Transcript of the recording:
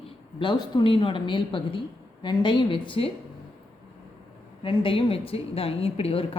Blouse துணியினோட மேல் பகுதி ரெண்டையும் வச்சு இதான் இப்படி ஒரு.